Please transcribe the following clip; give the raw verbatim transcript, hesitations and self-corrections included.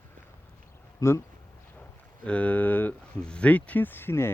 e, zeytin sineği.